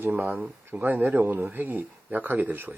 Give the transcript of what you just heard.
지만 중간에 내려오는 획이 약하게 될 수가.